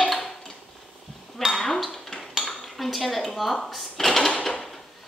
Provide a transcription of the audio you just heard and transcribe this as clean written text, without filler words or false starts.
Round until it locks in.